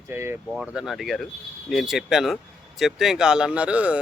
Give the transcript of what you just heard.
బాగుంటుందని అడిగారు. నేను చెప్పాను. చెప్తే ఇంకా వాళ్ళు అన్నారు.